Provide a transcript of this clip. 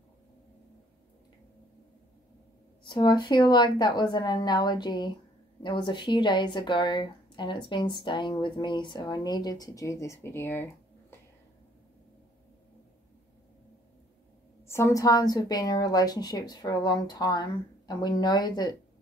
So I feel like that was an analogy. It was a few days ago and it's been staying with me, so I needed to do this video. Sometimes we've been in relationships for a long time and we know that